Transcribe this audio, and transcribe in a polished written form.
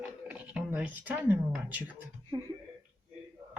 Onda iki tane mi var çıktı?